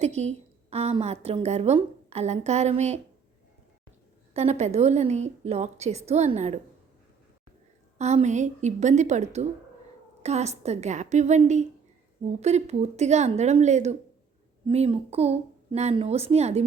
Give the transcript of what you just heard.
ఆ మాత్రం గర్వం అలంకారమే తన పెదవులని లాక్ చేస్తూ అన్నాడు. ఆమె ఇబ్బంది పడుతూ, కాస్త గ్యాప్ ఇవ్వండి, ఊపిరి పూర్తిగా అందడం లేదు. మీ ముక్కు నా నోస్ని.